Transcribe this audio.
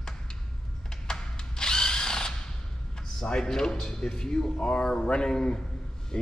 Side note, if you are running a